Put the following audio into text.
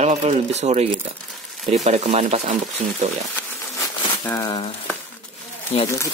Apa lebih sore gitu daripada kemarin pas unboxing itu ya. Nah, niatnya sih.